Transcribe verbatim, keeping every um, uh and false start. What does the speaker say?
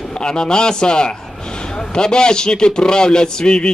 Ананаса. Табачники правлять свій.